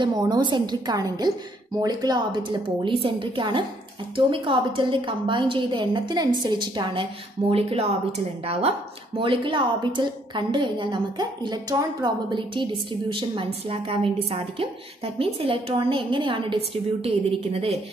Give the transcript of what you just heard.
മോണോസെൻട്രിക് ആണെങ്കിൽ molecular orbital polycentric ആണ്. Atomic ഓർബിറ്റലിന്റെ combine ചെയ്ത എണ്ണത്തിനനുസരിച്ചിട്ടാണ് മോളിക്കുലർ ഓർബിറ്റൽ ഉണ്ടാവുക. മോളിക്കുലർ ഓർബിറ്റൽ കണ്ടു കഴിഞ്ഞാൽ നമുക്ക് electron probability distribution മനസ്സിലാക്കാൻ വേണ്ടി സാധിക്കും. That means ഇലക്ട്രോണിനെ എങ്ങനെയാണ് ഡിസ്ട്രിബ്യൂട്ട് ചെയ്തിരിക്കുന്നത്.